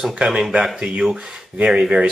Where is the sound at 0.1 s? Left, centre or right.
Centre.